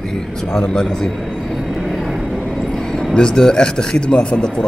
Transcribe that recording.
Subhanallah al-azim. Dit is de echte khidma van de Koran.